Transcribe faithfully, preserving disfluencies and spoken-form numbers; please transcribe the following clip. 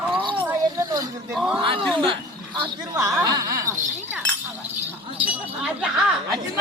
நான் எங்க இருந்து வந்துக்கிறேன் தெரியுமா? ஆ, திரும்ப. ஆ, திரும்ப. அதான்.